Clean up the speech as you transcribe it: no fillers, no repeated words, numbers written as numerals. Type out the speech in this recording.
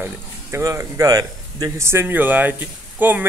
Então, galera, deixa 100 mil like, comenta.